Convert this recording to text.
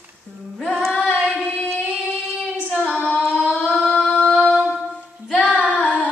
The writing's on the